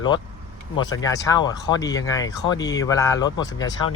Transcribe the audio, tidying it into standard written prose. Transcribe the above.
รถหมดสัญญาเช่าข้อดียังไง ข้อดีเวลารถหมดสัญญาเช่า